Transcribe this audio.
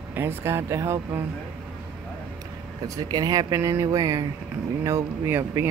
Ask God to help them, because it can happen anywhere. And we know we are being.